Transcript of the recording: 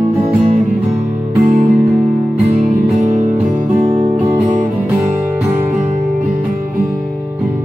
(no speech)